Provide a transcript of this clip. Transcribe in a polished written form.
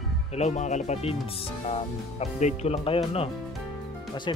Hello mga kalapatids, update ko lang kayo, no? Kasi